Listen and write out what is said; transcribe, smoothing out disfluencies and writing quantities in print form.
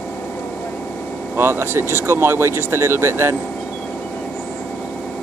Well, that's it. Just go my way just a little bit then.